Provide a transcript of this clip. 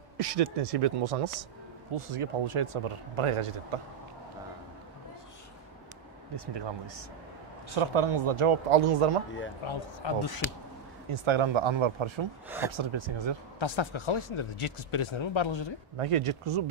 Үш реттен себетін болсаңыз, бұл сізге, получается, бір айға жетеді да. 5 миллиграмм дейсіз. Сұрақтарыңызға жауап алдыңыздар ма? Иә. Алдық, от души. Инстаграмда Анвар Парфюм, тапсырып берсеңіздер. Доставка қалай сендерде, жеткізіп бересіңдер ме барлық жерге? Мәке, жеткізу.